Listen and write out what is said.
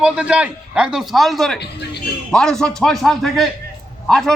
বলতে চাই একদম সাল ধরে 1206 সাল থেকে।